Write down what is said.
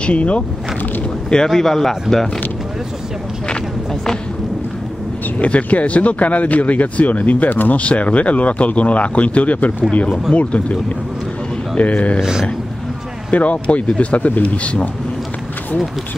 Ticino e arriva all'Adda. E perché essendo un canale di irrigazione d'inverno non serve, allora tolgono l'acqua, in teoria per pulirlo, molto in teoria. Però poi d'estate è bellissimo. Comunque.